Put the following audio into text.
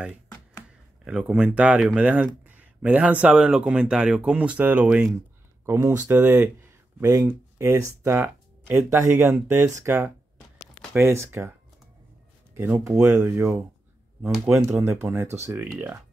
En los comentarios, me dejan saber en los comentarios cómo ustedes lo ven, cómo ustedes ven esta gigantesca pesca que no puedo yo, no encuentro dónde poner estos CD ya.